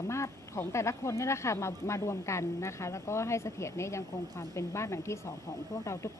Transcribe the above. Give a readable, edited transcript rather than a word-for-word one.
มารถของแต่ละคนนี่แหละค่ะมารวมกันนะคะ แล้วก็ให้เสถียรเนี่ยยังคงความเป็นบ้านหลังที่สองของพวกเราทุก